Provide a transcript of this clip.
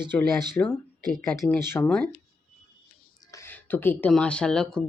চলে আসলো কেক কাটিংয়ের সময়। তো কেকটা মাশাআল্লাহ খুব।